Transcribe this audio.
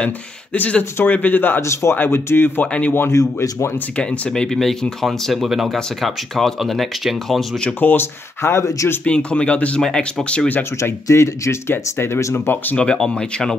And this is a tutorial video that I just thought I would do for anyone who is wanting to get into maybe making content with an Elgato capture card on the next gen consoles, which of course have just been coming out. This is my Xbox Series X, which I did just get today. There is an unboxing of it on my channel.